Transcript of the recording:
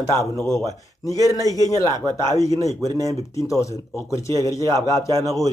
Tabu nekokoyai. Nikere ine ikenye lakwetab biik ine ikwer ine en 15,000 okwerchigei kerichekab kapchai.